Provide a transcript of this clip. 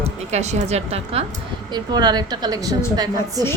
81,000 টাকা। এরপর আরেকটা কালেকশন দেখাচ্ছি।